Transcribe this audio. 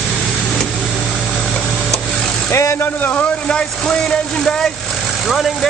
And under the hood, a nice clean engine bay, running.